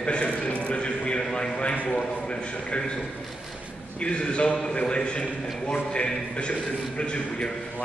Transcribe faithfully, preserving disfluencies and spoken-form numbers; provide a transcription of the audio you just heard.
Bishopton, Bridge of Weir and Langbank Ward of Renfrewshire Council. Here is the result of the election in Ward ten, Bishopton, Bridge of Weir and